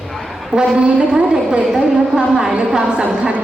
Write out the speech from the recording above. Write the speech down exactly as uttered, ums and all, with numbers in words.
วันนี้นะคะเด็กๆได้รู้ความหมายและความสำคัญ